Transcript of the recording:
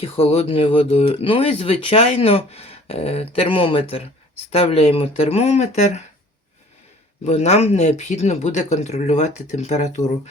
Холодною водою. Ну і, звичайно, термометр. Ставляємо термометр, бо нам необхідно буде контролювати температуру.